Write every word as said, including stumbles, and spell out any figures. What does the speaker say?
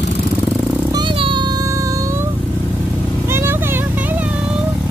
Hello! Hello kayo, hello!